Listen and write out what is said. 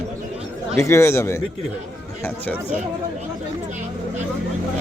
বিক্রি হয়ে যাবে? বিক্রি হয়ে। আচ্ছা আচ্ছা।